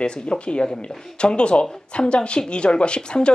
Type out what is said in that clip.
대해서 이렇게 이야기합니다. 전도서 3장 12절과 13절.